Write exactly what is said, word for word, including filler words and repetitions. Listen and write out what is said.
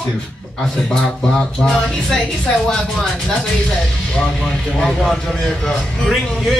I said, Bob, Bob, Bob. No, he said, he said Wagwan. That's what he said. Wagwan Jamaica. Wagwan Jamaica. Bring you.